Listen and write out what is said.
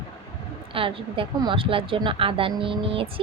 আর দেখো মশলার জন্য আদা নিয়ে নিয়েছি।